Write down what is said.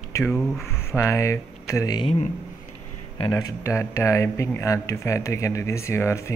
2 5 3, and after that typing 2 5 3, can release your